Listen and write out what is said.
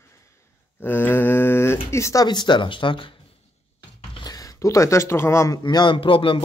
I wstawić stelaż, tak? Tutaj też trochę miałem problem,